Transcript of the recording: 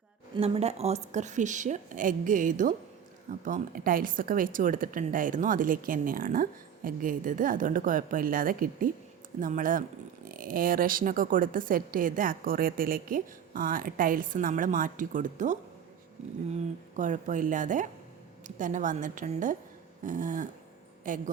നമ്മുടെ Oscar fish egg ചെയ്തു. അപ്പം ടൈൽസൊക്കെ വെച്ച് കൊടുത്തിട്ടുണ്ടായിരുന്നു, അതിലേക്ക് തന്നെയാണ് എഗ്ഗ് ചെയ്തത്. അതുകൊണ്ട് കുഴപ്പമില്ലാതെ കിട്ടി. നമ്മൾ എയറേഷനൊക്കെ കൊടുത്ത് സെറ്റ് ചെയ്ത് അക്വേറിയത്തിലേക്ക് ആ ടൈൽസ് നമ്മൾ മാറ്റി കൊടുത്തു. കുഴപ്പമില്ലാതെ തന്നെ വന്നിട്ടുണ്ട്. എഗ്ഗ്.